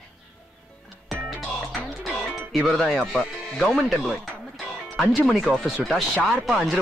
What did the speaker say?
இவர் தான் என் அப்பா, கவர்மெண்ட் எம்ப்ளாய். 5 மணிக்கு ஆஃபீஸ் விட்டா ஷார்ப்பா 5:30.